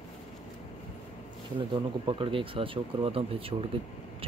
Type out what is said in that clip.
चलो दोनों को पकड़ के एक साथ शौक करवाता हूँ, फिर छोड़ के।